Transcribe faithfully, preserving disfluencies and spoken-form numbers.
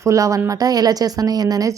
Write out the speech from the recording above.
పులావ్ అనమాట. ఎలా చేస్తాను ఏందనేది.